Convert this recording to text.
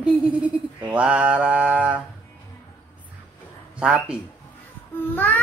Suara sapi.